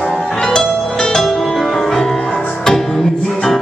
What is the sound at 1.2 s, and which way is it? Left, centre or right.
Music, centre.